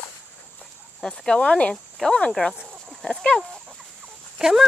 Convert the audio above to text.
Let's go on in. Go on, girls. Let's go. Come on.